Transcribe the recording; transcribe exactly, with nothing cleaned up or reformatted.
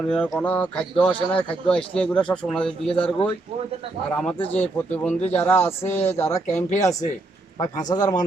কোনো খাদ্য আসে না, খাদ্য আসলে এগুলো সব সোনাদের দিকে দাঁড়। আর আমাদের যে প্রতিবন্ধী যারা আছে, যারা ক্যাম্পে আছে, প্রায় পাঁচ হাজার মানুষ।